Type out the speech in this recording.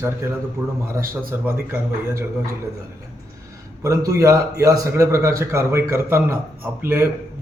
विचार केला तर पूर्ण महाराष्ट्रात सर्वाधिक कारवाई या जळगाव जिल्ह्यात झालेल्या आहे. परंतु या सगळ्या प्रकारच्या कारवाई करताना आपले